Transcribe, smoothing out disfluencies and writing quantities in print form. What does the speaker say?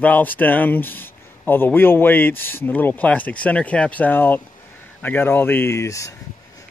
Valve stems, all the wheel weights, and the little plastic center caps out. I got all these.